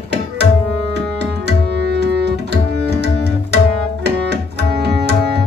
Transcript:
(no speech)